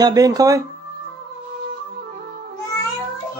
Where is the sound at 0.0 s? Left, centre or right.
Centre.